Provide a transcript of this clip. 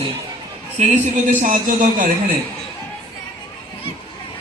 শ্রেণী শিক্ষকদের সাহায্য দরকার এখানে।